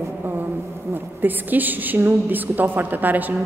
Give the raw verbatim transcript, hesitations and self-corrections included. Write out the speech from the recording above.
uh, mă rog, deschiși și nu discutau foarte tare și nu.